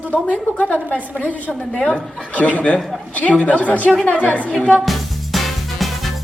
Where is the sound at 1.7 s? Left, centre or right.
Centre.